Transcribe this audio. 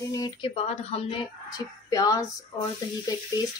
Marinate के बाद हमने जी प्याज और दही का एक पेस्ट।